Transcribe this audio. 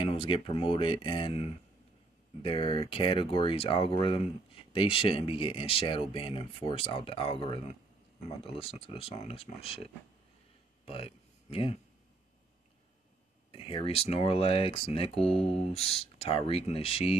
Channels get promoted in their categories algorithm, they shouldn't be getting shadow banned and forced out the algorithm. I'm about to listen to the song. That's my shit. But yeah. Harry Snorlax, Nichols, Tariq Nasheed.